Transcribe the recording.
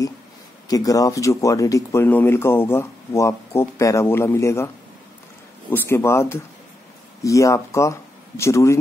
कि ग्राफ जो quadratic polynomial का होगा वो आपको पैराबोला मिलेगा। उसके बाद ये आपका जरूरी।